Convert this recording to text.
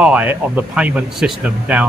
Eye on the payment system down